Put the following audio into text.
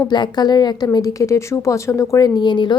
Black কালারের একটা medicated শু পছন্দ করে নিয়ে নিল।